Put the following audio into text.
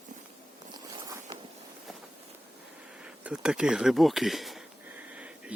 Тут такий глибокий.